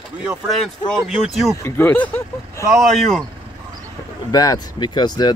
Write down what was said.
We your friends from YouTube. Good. How are you? Bad, because the